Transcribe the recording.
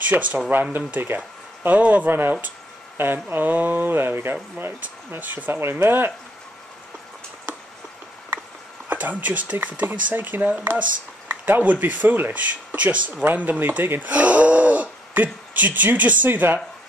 Just a random digger. Oh, I've run out. Oh, there we go. Right, let's shove that one in there. I don't just dig for digging's sake, you know. That would be foolish, just randomly digging. Did you just see that?